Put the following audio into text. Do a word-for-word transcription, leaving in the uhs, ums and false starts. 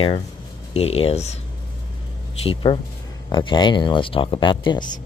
It is cheaper. Okay, and then let's talk about this.